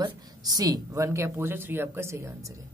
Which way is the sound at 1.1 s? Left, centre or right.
Right.